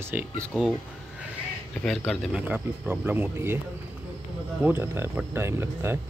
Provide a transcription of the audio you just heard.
से इसको रिपेयर करने में काफ़ी प्रॉब्लम होती है, हो जाता है पर टाइम लगता है।